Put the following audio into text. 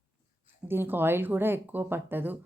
దీనికి ఆయిల్ కూడా ఎక్కువ పట్టదు.